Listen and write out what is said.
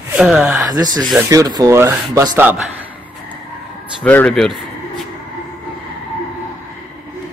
This is a beautiful bus stop. It's very beautiful.